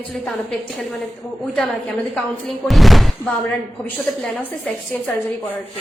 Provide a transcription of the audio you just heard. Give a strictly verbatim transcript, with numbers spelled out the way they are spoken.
তা না, প্র্যাকটিক্যালি মানে ওইটা নাকি আমরা যদি কাউন্সিলিং করি বা আমরা ভবিষ্যতে প্ল্যান আছে sex change surgery করার।